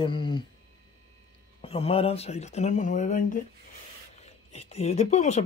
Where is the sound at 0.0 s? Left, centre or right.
Centre.